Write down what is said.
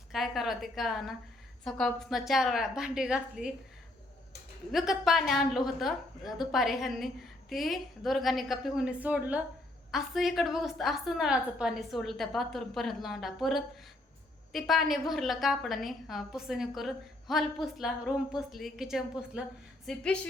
काय करावं ते का ना. सकाळपासून चार वेळा भांडी घासली. विकत पाणी आणलं होतं दुपारी ह्यांनी, ती दुर्गाने का पिहून सोडलं. असं इकडं बघ, असं नळाचं पाणी सोडलं त्या बाथरूमपर्यंत लावंडा. परत ते पाणी भरलं कापडाने पुसून करून हॉल पुसला, रूम पुसली, किचन पुसलं. ती पिशवी.